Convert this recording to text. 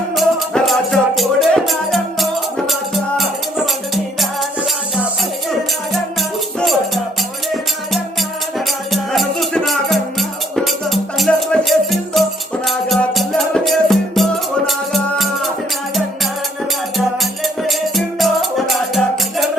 రాజా కోడే నాగన్నో రాజా. నన్ను చూసి నాగన్న కల్లెర్ర చేసిందో నాగా, కల్లెర్ర చేసిందో నాగా.